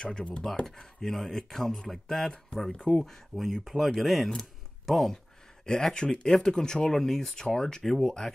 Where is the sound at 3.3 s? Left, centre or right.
Centre.